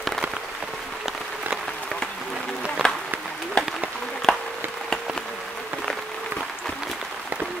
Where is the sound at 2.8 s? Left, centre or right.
Centre.